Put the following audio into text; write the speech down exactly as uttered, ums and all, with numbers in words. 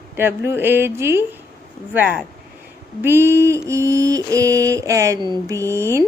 W A G wag. B E A N bean.